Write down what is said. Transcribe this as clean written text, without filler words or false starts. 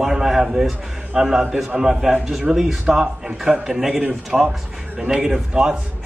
Why don't I have this? I'm not this, I'm not that. Just really stop and cut the negative talks, the negative thoughts.